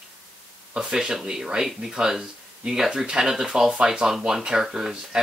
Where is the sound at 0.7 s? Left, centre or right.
Centre.